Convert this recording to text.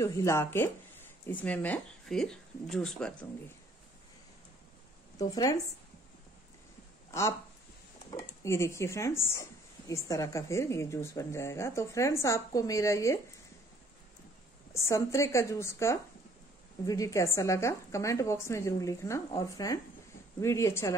जो हिला के इसमें मैं फिर जूस भर दूंगी। तो फ्रेंड्स आप ये देखिए फ्रेंड्स, इस तरह का फिर ये जूस बन जाएगा। तो फ्रेंड्स आपको मेरा ये संतरे का जूस का वीडियो कैसा लगा कमेंट बॉक्स में जरूर लिखना। और फ्रेंड वीडियो अच्छा लगा।